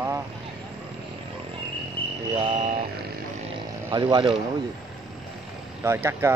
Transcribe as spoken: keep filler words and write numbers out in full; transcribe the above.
Đó. Thì uh, họ đi qua đường đó quý vị. Rồi chắc.